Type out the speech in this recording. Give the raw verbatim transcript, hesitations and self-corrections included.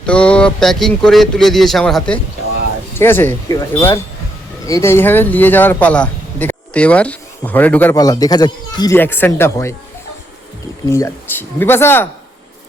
তো প্যাকিং করে তুলে দিয়েছে আমার হাতে, ঠিক আছে। এবার এইটা এইভাবে নিয়ে যাওয়ার পালা। তো এবার ঘরে ঢোকার পালা, দেখা যাক কি রিয়াকশানটা হয়। কেক নিয়ে যাচ্ছি। বিপাশা।